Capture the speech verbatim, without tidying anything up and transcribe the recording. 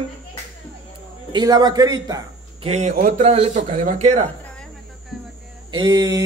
Y la vaquerita, que otra vez le toca de vaquera. Otra vez me toca de vaquera. Eh,